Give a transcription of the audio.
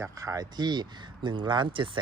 อยากขายที่1 7